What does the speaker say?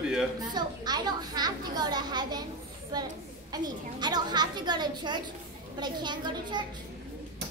So I don't have to go to heaven, but I mean, I don't have to go to church, but I can go to church.